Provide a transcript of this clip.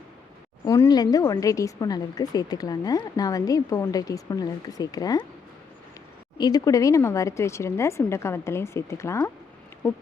1லேருந்து 1.5 teaspoon அளவுக்கு சேர்த்துக்கலாங்க. நான் வந்து இப்போ 1.5 டீஸ்பூன் அளவுக்கு சேர்க்குறேன். இது கூடவே நம்ம வறுத்து வச்சுருந்த சுண்டக்காய் வத்தலையும் சேர்த்துக்கலாம். உப்பு.